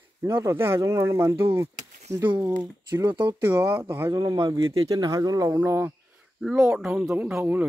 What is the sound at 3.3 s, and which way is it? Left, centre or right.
Speech, right.